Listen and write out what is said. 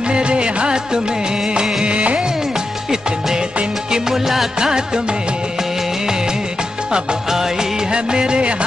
मेरे हाथ में, इतने दिन की मुलाकात में अब आई है मेरे।